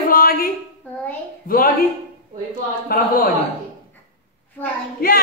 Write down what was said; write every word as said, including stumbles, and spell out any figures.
Vlog. Oi. Vlog. Oi, vlog. Fala vlog. Vlog. Yeah!